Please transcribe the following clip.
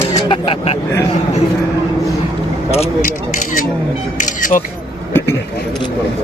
Okay.